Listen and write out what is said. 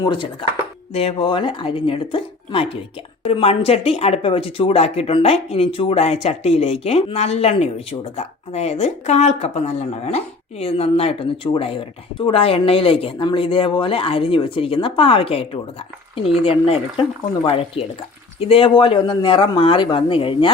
മുറിച്ചെടുക്കാം. ഇതേപോലെ അരിഞ്ഞെടുത്ത് മാറ്റി വയ്ക്കാം. ഒരു മൺചട്ടി അടുപ്പിൽ വെച്ച് ചൂടാക്കിയിട്ടുണ്ട്. ഇനി ചൂടായ ചട്ടിയിലേക്ക് നല്ലെണ്ണ ഒഴിച്ചു കൊടുക്കാം. അതായത് 1/4 കപ്പ് നല്ലെണ്ണ വേണേ. ഇനി ഇത് നന്നായിട്ടൊന്ന് ചൂടായി വരട്ടെ. ചൂടായ എണ്ണയിലേക്ക് നമ്മൾ ഇതേപോലെ അരിഞ്ഞു വെച്ചിരിക്കുന്ന പാവയ്ക്ക ഇട്ട് കൊടുക്കാം. ഇനി ഇത് എണ്ണയിലിട്ട് ഒന്ന് വഴറ്റിയെടുക്കാം. ഇതേപോലെ ഒന്ന് നിറം മാറി വന്നു കഴിഞ്ഞാൽ